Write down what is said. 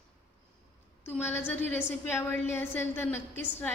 तुम्हाला जर ही रेसिपी आवडली असेल तर नक्कीच ट्राय.